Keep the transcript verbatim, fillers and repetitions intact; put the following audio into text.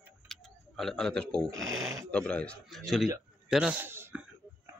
Ale, ale też połówka. Dobra jest. Czyli teraz.